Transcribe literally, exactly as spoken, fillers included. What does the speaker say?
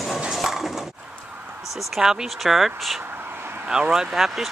This is Calvy's Church, Elroy Baptist.